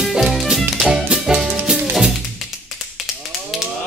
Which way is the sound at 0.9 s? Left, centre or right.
Centre.